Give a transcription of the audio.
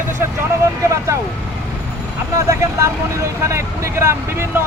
দেশের জনগণকে বাঁচাও। আপনারা দেখেন লালমনির ওইখানে কুড়িগ্রাম বিভিন্ন।